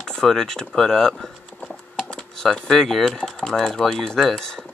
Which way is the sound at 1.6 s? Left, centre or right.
Centre.